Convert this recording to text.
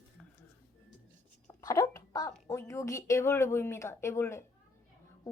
발효덮밥. 여기 애벌레 보입니다. 애벌레.